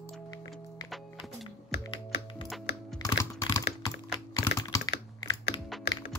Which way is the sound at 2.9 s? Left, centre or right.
Centre.